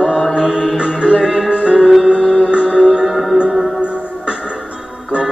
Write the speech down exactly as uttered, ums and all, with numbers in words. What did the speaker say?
Lên.